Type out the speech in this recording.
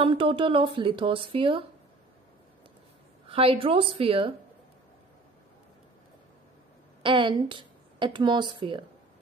Sum total of lithosphere, hydrosphere and atmosphere.